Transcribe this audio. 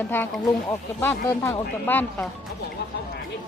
นทางของลุงออกจากบ้านเดินทางออกจากบ้านค่ะ